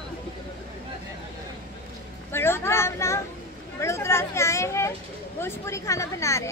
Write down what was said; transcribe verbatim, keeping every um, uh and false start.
वडोदरा ना, वडोदरा से आए हैं, भोजपुरी खाना बना रहे हैं।